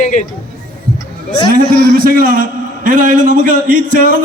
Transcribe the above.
സ്നേഹത്തിന്റെ നിമിഷങ്ങളാണ്. ഏതായാലും നമുക്ക് ഈ ചേർന്ന്.